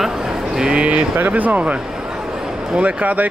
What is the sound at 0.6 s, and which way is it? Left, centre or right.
Speech, right.